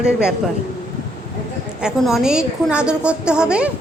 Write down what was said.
ব্যাপার। এখন অনেকক্ষণ আদর করতে হবে।